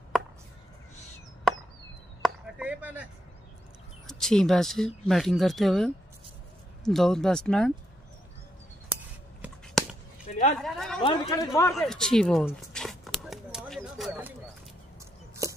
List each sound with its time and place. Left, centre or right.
1.5 s chop: centre
2.2 s a sound: centre
4.1 s speech: centre
9.8 s chop: centre
10.6 s speech: centre
11.0 s a man's voice: centre
11.7 s a sound: centre
15.4 s chopping: centre